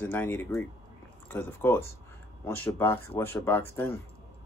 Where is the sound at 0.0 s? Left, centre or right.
Centre.